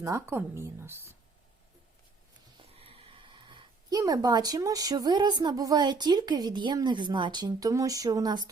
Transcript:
Знаком мінус. І ми бачимо, що вираз набуває тільки від'ємних значень, тому що у нас